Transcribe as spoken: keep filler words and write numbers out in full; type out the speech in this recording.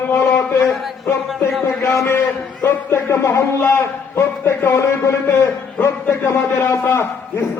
মহল্লাতে, প্রত্যেকটা গ্রামে, প্রত্যেকটা মহল্লায়, প্রত্যেকটা অলিগলিতে, প্রত্যেকটা বাজারে আমরা।